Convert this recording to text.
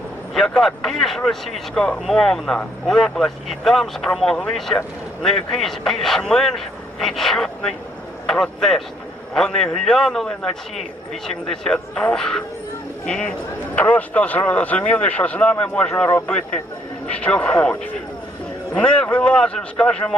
Яка більш російськомовна область, і там спромоглися на якийсь більш-менш відчутний протест. Вони глянули на ці 80 душ і просто зрозуміли, що з нами можна робити, що хочеш. Не вилазив, скажімо,